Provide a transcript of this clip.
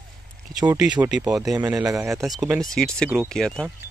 कि छोटी छोटी पौधे मैंने लगाया था, इसको मैंने सीड से ग्रो किया था।